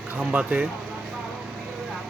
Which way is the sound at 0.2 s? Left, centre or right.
Right.